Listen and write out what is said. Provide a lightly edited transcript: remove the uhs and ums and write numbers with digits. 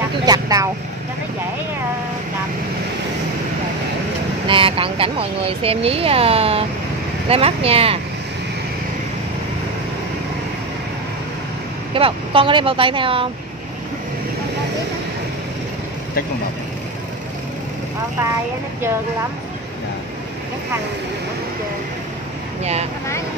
Chú chặt đầu cho nó dễ cầm. Nè, cận cảnh mọi người xem nhí lấy mắt nha. Cái bao, con có đem bao tay theo không? Chắc con một. Bao tay nó trơn lắm. Cái khăn gì nó cũng trơn. Dạ.